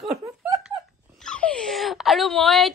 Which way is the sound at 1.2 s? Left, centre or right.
Centre.